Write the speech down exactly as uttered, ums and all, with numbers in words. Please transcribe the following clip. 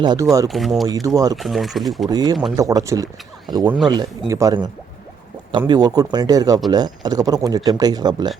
அதுவாக இருக்குமோ இதுவாக இருக்குமோன்னு சொல்லி ஒரே மண்டை குடைச்சல். அது ஒன்றும் இல்லை, இங்கே பாருங்கள், தம்பி ஒர்க் அவுட் பண்ணிகிட்டே இருக்காப்புல. அதுக்கப்புறம் கொஞ்சம் டெம்ட் ஆகிடுறாப்புல.